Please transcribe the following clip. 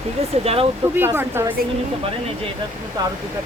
ঠিক আছে, যারা উদ্যোক্তা আছেন তারা কিন্তু নিতে পারেন। এই যে এটা কিন্তু আরো দুটো।